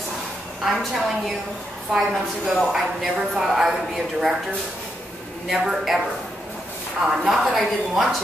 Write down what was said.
I'm telling you, 5 months ago, I never thought I would be a director. Never, ever. Not that I didn't want to.